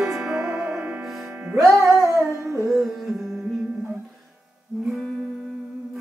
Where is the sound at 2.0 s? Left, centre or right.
Right.